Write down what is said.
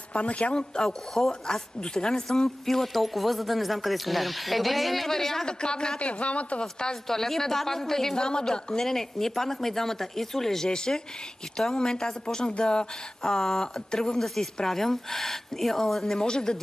Паднах явно алкохол. Аз досега не съм пила толкова, за да не знам къде се намирам. Единственият вариант да паднете и двамата в тази тоалетна е да паднете един върху друг. Не. Ние паднахме и двамата. Ицо лежеше и в този момент аз започнах да тръгвам да се изправям. Не можех да